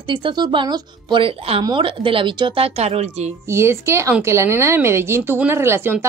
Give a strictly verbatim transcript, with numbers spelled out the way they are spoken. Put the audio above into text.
Artistas urbanos por el amor de la bichota Karol G. Y es que aunque la nena de Medellín tuvo una relación tan